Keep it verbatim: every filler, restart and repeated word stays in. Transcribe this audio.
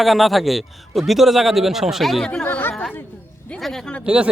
জায়গা না থাকে, তো ভিতরে জায়গা দিবেন, সমস্যা কি? ঠিক আছে।